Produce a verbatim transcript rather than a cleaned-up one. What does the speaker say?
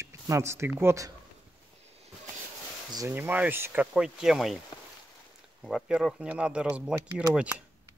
Пятнадцатый год. Занимаюсь какой темой? Во-первых, мне надо разблокировать.